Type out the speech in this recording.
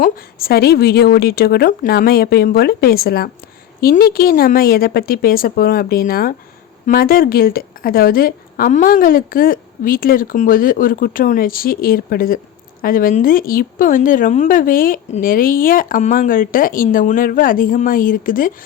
சரி, வீடியோ ஓடிட்டுருக்கட்டும், நாம் எப்பயும் போல் பேசலாம். இன்றைக்கி நம்ம எதை பற்றி பேச போகிறோம் அப்படின்னா, மதர் கில்ட், அதாவது அம்மாங்களுக்கு வீட்டில் இருக்கும்போது ஒரு குற்ற உணர்ச்சி ஏற்படுது. அது இப்போ ரொம்பவே நிறைய அம்மாங்கள்கிட்ட இந்த உணர்வு அதிகமாக இருக்குது.